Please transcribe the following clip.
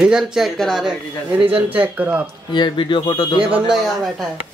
Result check करा रहे हैं, ये रिजल्ट चेक करो आप। ये वीडियो फोटो दोनों ये बंदा यहाँ बैठा है।